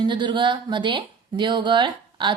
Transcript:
सिंधुदुर्गमध्ये देवगड.